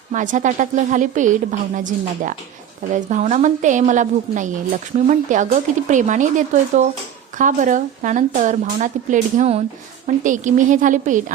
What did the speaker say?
माझ्या ताटातलं थालीपीठ भावनाजींना द्या. त्यावेळेस भावना म्हणते, मला भूक नाही आहे. लक्ष्मी म्हणते, अगं किती प्रेमाने देतोय तो, खा बरं. त्यानंतर भावना ती प्लेट घेऊन म्हणते की मी हे थालीपीठ.